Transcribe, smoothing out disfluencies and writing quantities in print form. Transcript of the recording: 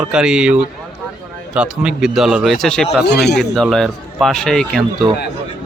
সরকারি প্রাথমিক বিদ্যালয় রয়েছে, সেই প্রাথমিক বিদ্যালয়ের পাশেই কিন্তু।